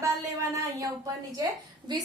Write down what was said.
12 લેવાના, અહીંયા ઉપર નીચે 20.